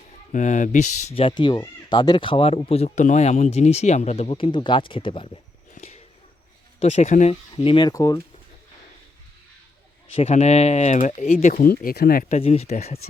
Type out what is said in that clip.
বিষ জাতীয় তাদের খাওয়ার উপযুক্ত নয় এমন জিনিসই আমরা দেবো, কিন্তু গাছ খেতে পারবে। তো সেখানে নিমের খোল, সেখানে এই দেখুন এখানে একটা জিনিস দেখাচ্ছি।